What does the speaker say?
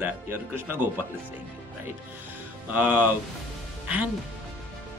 That. Here Krishna Gopal is saying it, right? And